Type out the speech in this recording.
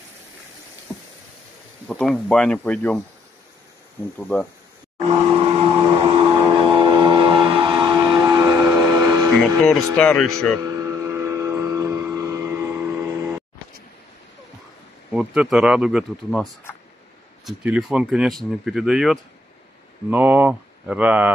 Потом в баню пойдем. Вон туда. Мотор старый еще. Вот это радуга тут у нас. Телефон, конечно, не передает, но